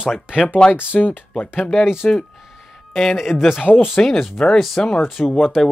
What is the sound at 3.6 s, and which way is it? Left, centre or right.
Speech, left.